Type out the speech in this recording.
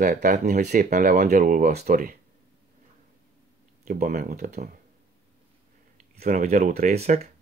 Lehet látni, hogy szépen le van gyalulva a sztori. Jobban megmutatom. Itt vannak a gyalult részek.